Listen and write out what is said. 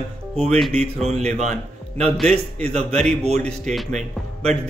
who will dethrone Levan. Now this is a very bold statement, but